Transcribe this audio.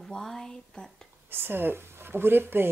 Why, but... So, would it be